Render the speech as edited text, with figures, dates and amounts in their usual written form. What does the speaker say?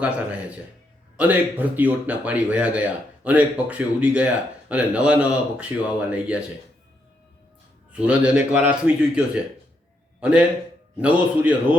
રોકાતા રહે છે. અનેક ભરતી ઓટના પાણી વયા ગયા, અનેક પક્ષીઓ ઉડી ગયા અને નવા નવા પક્ષીઓ આવવા લઈ ગયા છે. સૂરજ અનેકવાર આથમી ચૂક્યો છે અને નવો સૂર્ય રોજ.